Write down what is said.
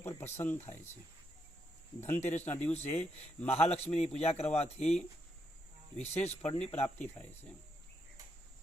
ઉપર પ્રસન્ન થાય છે. ધનતેરસના દિવસે મહાલક્ષ્મીની પૂજા કરવાથી વિશેષ ફળની પ્રાપ્તિ થાય છે.